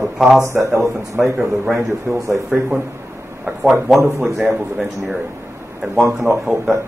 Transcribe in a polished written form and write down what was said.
The paths that elephants make over the range of hills they frequent are quite wonderful examples of engineering, and one cannot help but